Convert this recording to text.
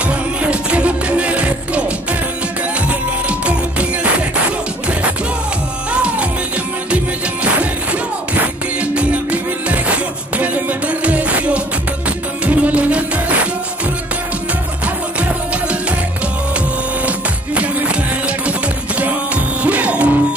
Mami, yo te merezco, pero nunca nadie lo hará como tú en el sexo. Let's go. No me llama ni me llama Sergio. Dice que ella tiene el privilegio, que le meta recio. Tú también vale el necio. Puro que hago nuevo, hago nuevo, de lejos. You got me flying like a fucking drone. Yeah.